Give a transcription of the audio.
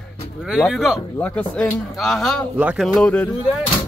We're ready to go. Lock us in. Lock and loaded. Do that.